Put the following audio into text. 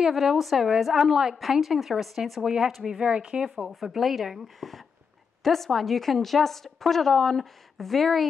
Of it also is, unlike painting through a stencil where you have to be very careful for bleeding, this one you can just put it on very